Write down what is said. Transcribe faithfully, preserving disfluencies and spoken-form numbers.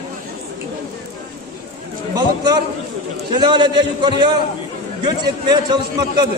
Balıklar şelalede yukarıya göç etmeye çalışmaktadır.